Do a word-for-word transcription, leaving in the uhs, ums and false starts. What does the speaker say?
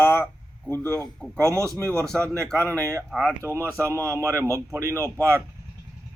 આ કુદ- કમોસમી વરસાદને કારણે આ ચોમાસામાં અમારે મગફળીનો પાક.